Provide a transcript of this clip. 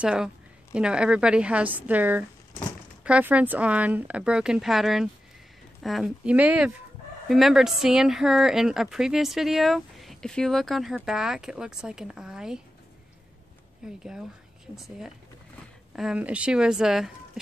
So, you know, everybody has their preference on a broken pattern. You may have remembered seeing her in a previous video. If you look on her back, it looks like an eye. There you go. You can see it. If she